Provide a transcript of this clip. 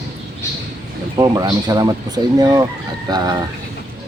Yan po, maraming salamat po sa inyo at